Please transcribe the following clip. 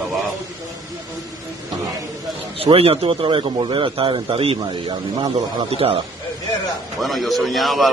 Trabajo. ¿Sueñas tú otra vez con volver a estar en tarima y animando a la fanaticada? Bueno, yo soñaba.